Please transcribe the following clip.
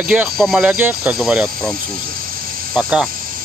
Guerre comme à la guerre, как говорят французы. Пока.